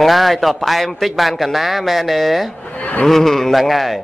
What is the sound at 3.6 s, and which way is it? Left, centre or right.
Speech, centre.